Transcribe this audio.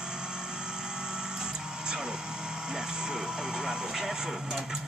Tunnel. Left 4 on gravel. Careful, bump.